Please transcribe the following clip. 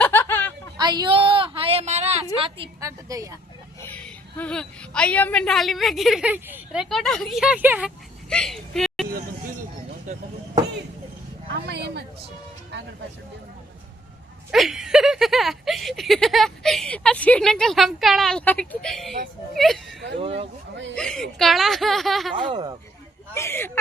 અય્યો હાય, મારા છાતી ફટ ગયા. अयो, मैं नाली में गिर गई। रिकॉर्ड हो गया क्या? આમાં એમ જ છે, આગળ પાછળ બેઉ. આ શિવનગર આમ કાળા લાગે, કાળા.